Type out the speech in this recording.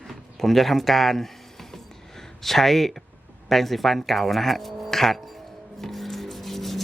ผมจะทำการ ใช้แปรงสีฟันเก่านะฮะขัด